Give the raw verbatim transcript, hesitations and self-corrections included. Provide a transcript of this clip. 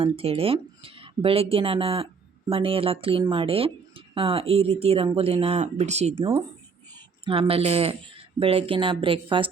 ಅಂಥೇಳಿ. ಬೆಳಗ್ಗೆ ನಾನು ಮನೆಯೆಲ್ಲ ಕ್ಲೀನ್ ಮಾಡಿ ಈ ರೀತಿ ರಂಗೋಲಿನ ಬಿಡಿಸಿದ್ನು. ಆಮೇಲೆ ಬೆಳಗ್ಗಿನ ಬ್ರೇಕ್ಫಾಸ್ಟ್.